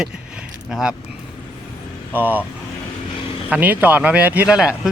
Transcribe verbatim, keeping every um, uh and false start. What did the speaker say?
นะครับ ก็ คันนี้จอดมาเป็นอาทิตย์แล้วแหละเพิ่ง